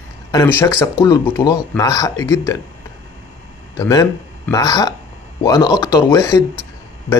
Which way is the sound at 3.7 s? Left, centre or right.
Centre.